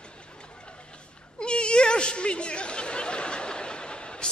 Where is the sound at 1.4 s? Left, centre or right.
Left.